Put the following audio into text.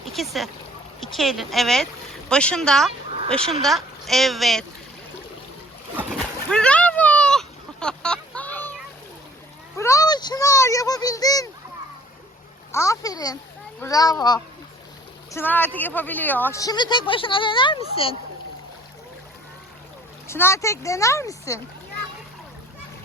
İkisi. İki elin. Evet. Başında. Başında. Evet. Bravo. Bravo Çınar, yapabildin. Aferin. Bravo. Çınar artık yapabiliyor. Şimdi tek başına dener misin? Çınar, tek dener misin?